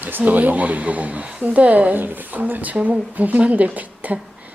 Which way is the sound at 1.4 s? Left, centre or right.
Right.